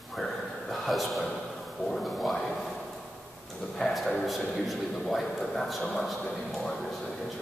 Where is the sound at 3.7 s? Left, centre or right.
Centre.